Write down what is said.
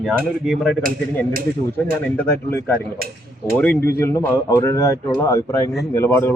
ഞാനൊരു ഗെയിമറായിട്ട് കളിക്കുകയാണെങ്കിൽ എന്റെ അടുത്ത് ചോദിച്ചാൽ ഞാൻ എന്റേതായിട്ടുള്ള കാര്യങ്ങൾ പറയും. ഓരോ ഇൻഡിവിജ്വലിനും അവരുടേതായിട്ടുള്ള അഭിപ്രായങ്ങളും നിലപാടുകളും.